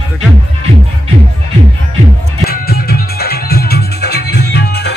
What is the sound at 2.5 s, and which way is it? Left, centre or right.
Music, left.